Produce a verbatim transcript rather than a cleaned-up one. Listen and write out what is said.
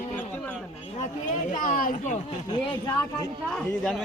నాకేంటా ఇదిగో ఏ రాకంట.